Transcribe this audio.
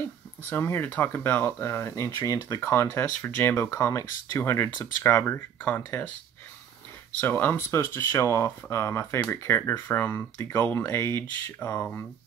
So I'm here to talk about an entry into the contest for Jambo Comics 200 subscriber contest. So I'm supposed to show off my favorite character from the Golden Age.